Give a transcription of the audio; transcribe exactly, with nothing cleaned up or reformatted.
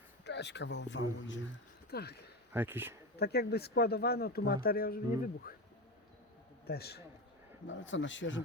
Też kawał wału idzie. Tak. A jakiś... Tak jakby składowano tu materiał, żeby nie wybuchł. Też. No ale co, na świeżym.